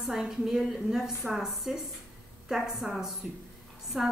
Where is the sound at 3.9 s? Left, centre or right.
Right.